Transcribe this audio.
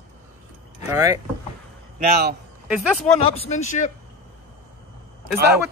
All right. Now, is this one-upsmanship? Is that what